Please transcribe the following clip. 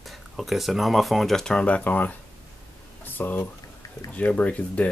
Okay, so now my phone just turned back on. So jailbreak is dead.